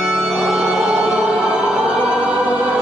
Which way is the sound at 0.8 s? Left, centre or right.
Centre.